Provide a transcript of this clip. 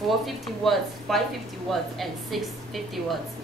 450 watts, 550 watts, and 650 watts.